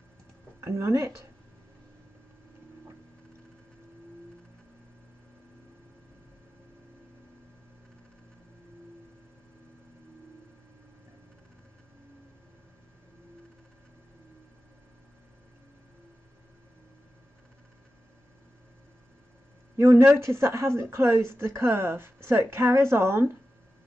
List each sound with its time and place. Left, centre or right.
0.6 s speech: right
19.8 s speech: right